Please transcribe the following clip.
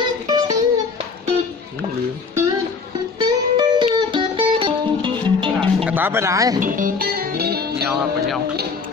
ลืม ไอ้ตาไปไหน เหี่ยวครับ ไปเหี่ยว